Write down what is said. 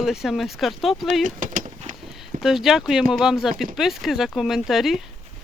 Ми з картоплею. Тож дякуємо вам за підписки, за коментарі.